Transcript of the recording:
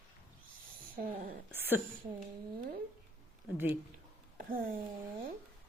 С. С. Дві. П.